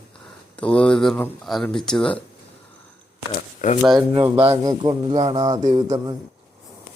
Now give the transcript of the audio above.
തുക വിതരണം ആരംഭിച്ചത്. 2000 രൂപ ബാങ്ക് അക്കൗണ്ടിലാണ് ആദ്യ വിതരണം.